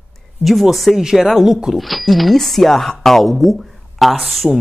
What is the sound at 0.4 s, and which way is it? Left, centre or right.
Speech, centre.